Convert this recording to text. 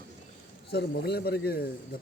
Sir, ಮೊದಲನೇ ಬಾರಿಗೆ.